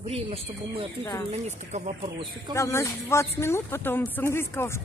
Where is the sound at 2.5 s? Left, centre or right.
Centre.